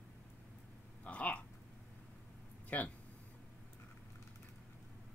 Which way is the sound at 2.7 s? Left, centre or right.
Left.